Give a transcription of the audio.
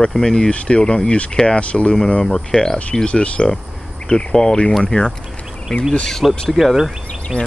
Recommend you use steel. Don't use cast aluminum or cast. Use this good quality one here. And you just slips together. And